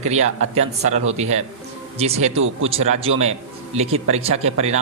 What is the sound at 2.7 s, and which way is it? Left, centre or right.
A man's voice, centre.